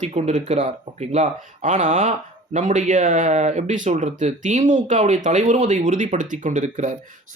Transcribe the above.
கொண்டிருக்கிறார். ஓகேங்களா? ஆனால் நம்முடைய எப்படி சொல்றது, திமுகவுடைய தலைவரும் அதை உறுதிப்படுத்தி கொண்டிருக்கிறார்.